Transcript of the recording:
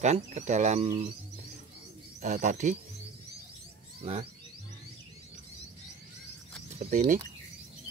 Kan ke dalam tadi. Nah, seperti ini.